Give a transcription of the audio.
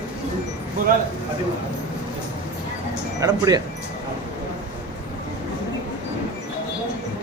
Madam, पुढे या.